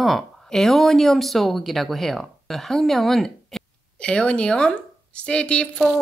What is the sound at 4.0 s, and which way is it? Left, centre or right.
A woman's voice, centre.